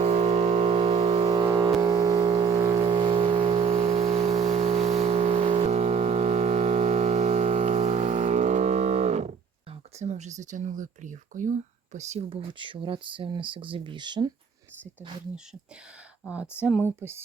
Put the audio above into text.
Так, це ми вже затягнули плівкою. Посів був вчора, це у нас Exhibition. Це вірніше. А це ми посіяли.